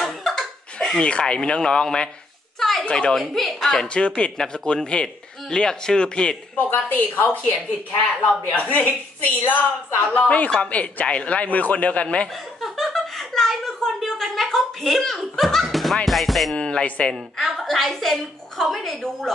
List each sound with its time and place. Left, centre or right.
0.0 s laughter: centre
0.7 s a woman's voice: centre
3.2 s speech: centre
3.8 s speech: left
6.5 s a woman's voice: left
12.5 s a sound: centre
16.1 s speech: centre
16.5 s music: centre
16.8 s speech: left
17.1 s a woman's voice: centre